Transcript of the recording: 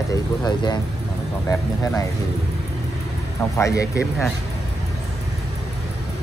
Trị của thời gian mà nó còn đẹp như thế này thì không phải dễ kiếm ha.